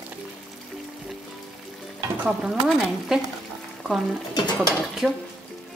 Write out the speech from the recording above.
Copro nuovamente con il coperchio.